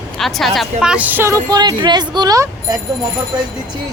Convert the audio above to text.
আচ্ছা, 500-র উপরে ড্রেসগুলো একদম অফার প্রাইস দিচ্ছি।